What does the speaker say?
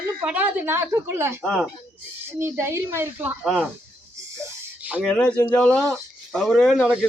ஒண்ணும் படாது நாக்குக்குள்ள. நீ தைரியமா இருக்கலாம். அங்க என்ன செஞ்சாலும் தவறே நடக்குது.